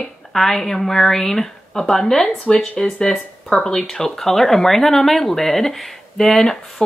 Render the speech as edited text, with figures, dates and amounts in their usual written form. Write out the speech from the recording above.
I am wearing Abundance, which is this purpley taupe color. I'm wearing that on my lid. Then